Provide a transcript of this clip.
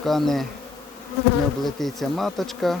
Поки не облетиться маточка.